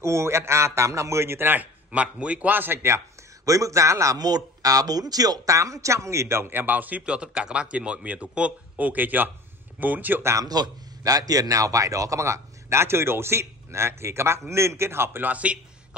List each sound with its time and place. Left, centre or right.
0.0 s a man's voice: right
1.5 s a man's voice: right
2.5 s speech: right
3.4 s speech: right
7.1 s a man's voice: centre
10.5 s a man's voice: right
15.2 s a man's voice: right